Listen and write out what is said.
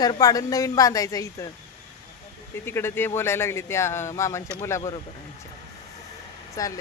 घर पाडून नवीन बांधायचं इथं. ते तिकडं ते बोलायला लागले त्या मामांच्या मुलाबरोबर. चाललंय.